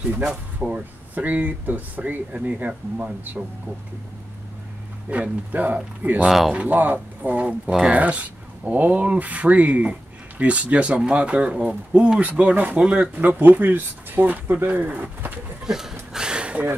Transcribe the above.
Enough for 3 to 3.5 months of cooking. And that is a lot of gas, all free. It's just a matter of who's gonna collect the poopies for today. And